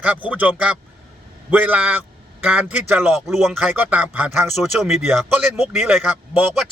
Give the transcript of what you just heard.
ครับคุณผู้ชมครับ เวลาการที่จะหลอกลวงใครก็ตามผ่านทางโซเชียลมีเดียก็เล่นมุกนี้เลยครับ บอกว่า